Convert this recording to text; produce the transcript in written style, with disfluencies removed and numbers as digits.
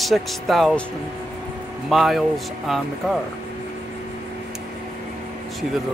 6,000 miles on the car. See the